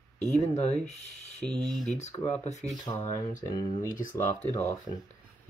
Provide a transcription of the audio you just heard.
Even though she did screw up a few times and we just laughed it off and.